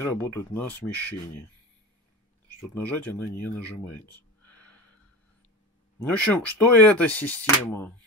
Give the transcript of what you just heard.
Работают на смещение. Что нажать она не нажимается. В общем, что эта система?